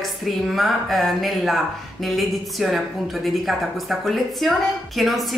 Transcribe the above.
Extreme nell'edizione appunto dedicata a questa collezione, che non si